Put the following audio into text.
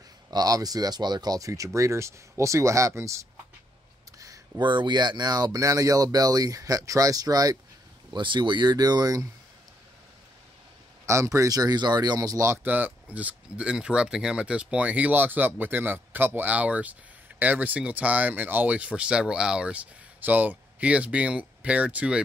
Obviously, that's why they're called future breeders. We'll see what happens. Where are we at now? Banana yellow belly, het tristripe. Let's see what you're doing. I'm pretty sure he's already almost locked up. Just interrupting him at this point. He locks up within a couple hours every single time and always for several hours. So he is being paired to a